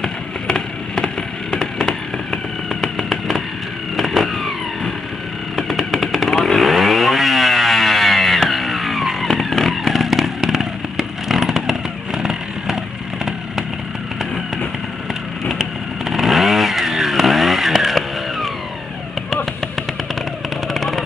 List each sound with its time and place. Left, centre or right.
0.0 s vehicle: centre
5.6 s motorcycle: centre
15.5 s chainsaw: centre
20.6 s vehicle: centre